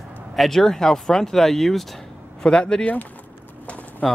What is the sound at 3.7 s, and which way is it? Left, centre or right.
Bird, left.